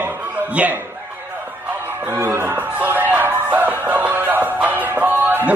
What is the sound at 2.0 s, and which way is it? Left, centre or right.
Music, right.